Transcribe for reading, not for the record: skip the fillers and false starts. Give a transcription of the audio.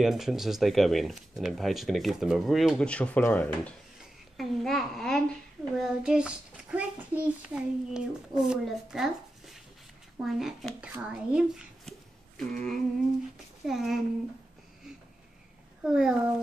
Entrance as they go in, and then Paige is going to give them a real good shuffle around. And then we'll just quickly show you all of them, one at a time, and then we'll